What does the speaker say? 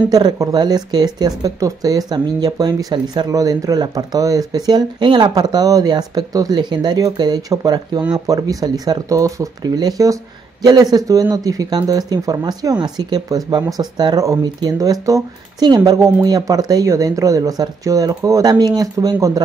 Recordarles que este aspecto ustedes también ya pueden visualizarlo dentro del apartado de especial, en el apartado de aspectos legendario, que de hecho por aquí van a poder visualizar todos sus privilegios. Ya les estuve notificando esta información, así que pues vamos a estar omitiendo esto. Sin embargo, muy aparte de ello, dentro de los archivos del juego también estuve encontrando